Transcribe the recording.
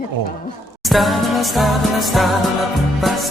어.